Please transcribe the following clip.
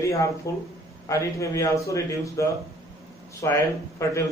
Harmful and it may be also reduce the soil fertility.